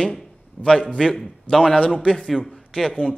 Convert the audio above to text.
Vai ver, dá uma olhada no perfil. Quem é